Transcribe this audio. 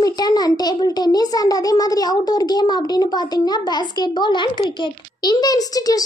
Badminton and table tennis and அதே மாதிரி outdoor game அப்படின்னு பார்த்தீங்கன்னா basket ball and cricket. இந்த இன்ஸ்டிடியூஷன்.